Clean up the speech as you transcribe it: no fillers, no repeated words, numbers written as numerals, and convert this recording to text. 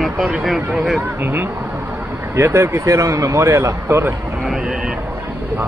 La torre hicieron todo eso. Y este es el que hicieron en memoria de las torres. Ah, ya.